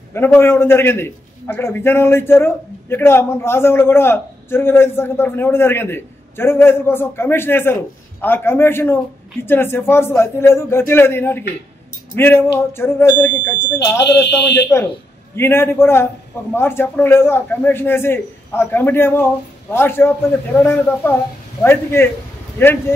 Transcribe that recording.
వినపం ఇవ్వడం జరిగింది. అక్కడ విజయనగరంలో ఇచ్చారు, ఇక్కడ మన రాజంలో కూడా చెరుకు రైతుల సంఘం తరఫున ఇవ్వడం జరిగింది. చెరుకు రైతుల కోసం కమిషన్ వేశారు. ఆ కమిషన్ ఇచ్చిన సిఫార్సులు అతి లేదు గతి లేదు ఈనాటికి. మీరేమో చెరుకు రైతులకి ఖచ్చితంగా ఆదరిస్తామని చెప్పారు. ఈనాటి కూడా ఒక మాట చెప్పడం లేదు. ఆ కమిషన్ వేసి ఆ కమిటీ ఏమో రాష్ట్ర వ్యాప్తంగా తిరగడానికి తప్ప రైతుకి ఏం